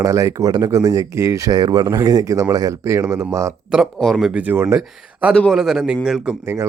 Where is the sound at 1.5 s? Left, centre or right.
Right.